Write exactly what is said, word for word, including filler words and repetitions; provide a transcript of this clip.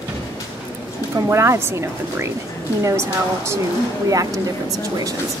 From what I've seen of the breed, he knows how to react in different situations.